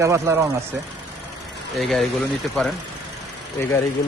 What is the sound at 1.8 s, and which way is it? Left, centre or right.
Speech, centre.